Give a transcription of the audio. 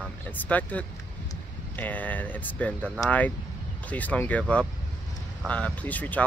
inspected and it's been denied, please don't give up. Please reach out.